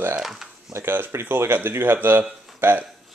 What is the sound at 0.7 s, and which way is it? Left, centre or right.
A man's voice, right.